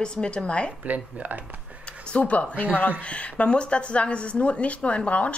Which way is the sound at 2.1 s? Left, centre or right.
Left.